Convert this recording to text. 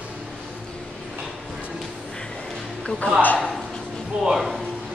Go, coach. 5, 4.